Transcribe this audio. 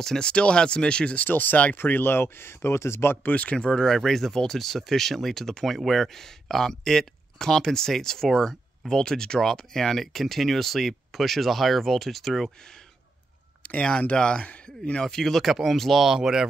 And it still had some issues. It still sagged pretty low, but with this Buckboost converter, I've raised the voltage sufficiently to the point where it compensates for voltage drop and it continuously pushes a higher voltage through. And, you know, if you look up Ohm's law, whatever,